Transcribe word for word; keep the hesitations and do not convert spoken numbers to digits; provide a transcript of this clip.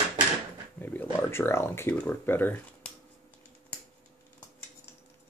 Maybe a larger Allen key would work better.